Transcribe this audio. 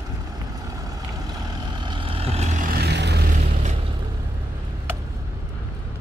(no speech)